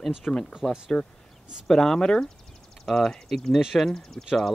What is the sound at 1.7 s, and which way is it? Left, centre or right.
Speech, centre.